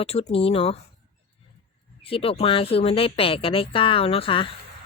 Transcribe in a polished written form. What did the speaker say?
ชุดนี้เนาะ คิดออกมาคือมันได้8กับได้9นะคะ